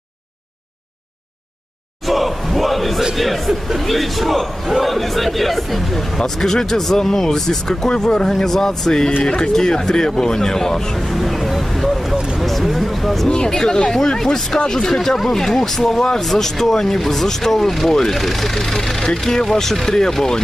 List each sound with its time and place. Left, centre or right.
2.0 s crowd: centre
3.2 s speech: centre
11.0 s vehicle: centre
12.4 s a sound: centre
13.3 s speech: left